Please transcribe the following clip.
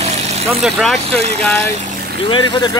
Comes the dragster, you guys. You ready for the dragster?